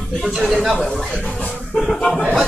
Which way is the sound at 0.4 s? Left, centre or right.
Centre.